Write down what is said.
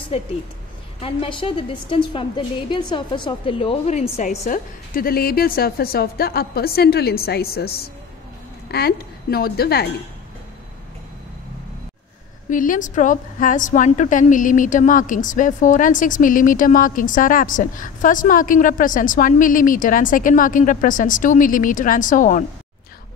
The teeth and measure the distance from the labial surface of the lower incisor to the labial surface of the upper central incisors and note the value. Williams probe has 1 to 10 mm markings where 4 and 6 mm markings are absent. First marking represents 1 mm and second marking represents 2 mm and so on.